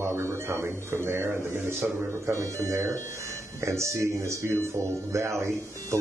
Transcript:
River coming from there and the Minnesota River coming from there, and seeing this beautiful valley.